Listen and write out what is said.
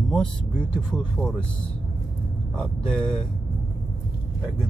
Most beautiful forest up there at.